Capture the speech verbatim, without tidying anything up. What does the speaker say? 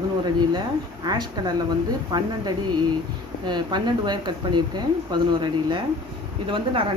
பதினோரு அடியில் ஆஷ் கலரில் வந்து பன்னெண்டு அடி பன்னெண்டு ஒயர் கட் பண்ணியிருக்கேன் பதினோரு அடியில். இது வந்து நான்.